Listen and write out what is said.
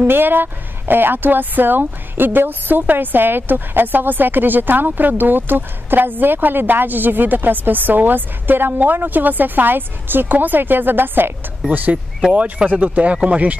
Primeira atuação e deu super certo. É só você acreditar no produto, trazer qualidade de vida para as pessoas, ter amor no que você faz, que com certeza dá certo. Você pode fazer doTERRA como a gente.